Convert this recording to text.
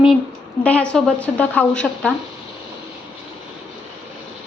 तुम्ही दह्यासोबतसुद्धा खाऊ शकता.